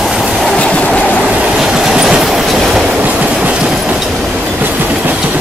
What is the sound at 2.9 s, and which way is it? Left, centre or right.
Train, right.